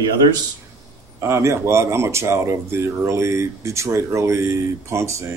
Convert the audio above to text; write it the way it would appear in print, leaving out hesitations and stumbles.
Others? Yeah, well, I'm a child of the early Detroit early punk scene.